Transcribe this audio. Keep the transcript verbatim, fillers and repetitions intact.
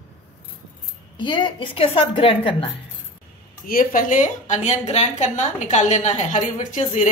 ये इसके साथ ग्राइंड करना है। ये पहले अनियन ग्राइंड करना निकाल लेना है, हरी मिर्ची जीरे।